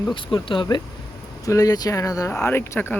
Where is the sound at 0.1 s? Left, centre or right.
Left.